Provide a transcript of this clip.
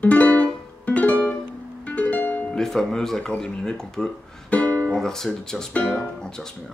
Les fameux accords diminués qu'on peut renverser de tierce mineure en tierce mineure.